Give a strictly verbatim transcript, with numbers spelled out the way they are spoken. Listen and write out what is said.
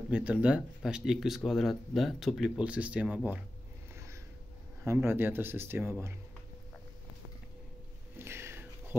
Metrda, почти ikki yuz kvadratda тёплый пол sistema bor. Ham radiator sistema bor.